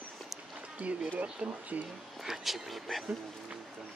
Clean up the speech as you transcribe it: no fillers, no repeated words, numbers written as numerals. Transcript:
ជាវារត់ទៅជា។